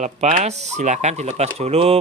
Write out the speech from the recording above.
Lepas, silahkan dilepas dulu.